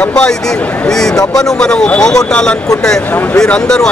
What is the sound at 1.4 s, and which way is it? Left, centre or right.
Speech, centre.